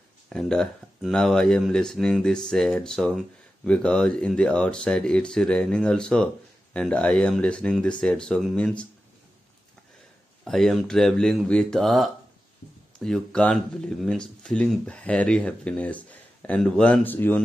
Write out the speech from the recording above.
And now I am listening this sad song because in the outside it's raining also, and I am listening this sad song means I am traveling with a, you can't believe, means feeling very happiness. And once you